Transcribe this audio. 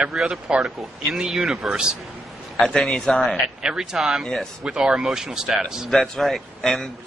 Every other particle in the universe. At any time. At every time. Yes. With our emotional status. That's right. And